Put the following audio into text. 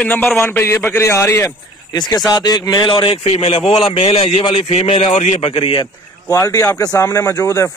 Number 1 पे ये बकरी आ रही है, इसके साथ एक मेल और एक फीमेल है। वो वाला मेल है, ये वाली फीमेल है और ये बकरी है। क्वालिटी आपके सामने मौजूद है।